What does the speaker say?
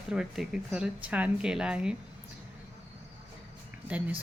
तर वाटते की खरंच छान केलं आहे त्यांनी.